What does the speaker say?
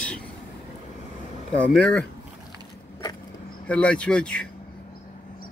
Power mirror, headlight switch.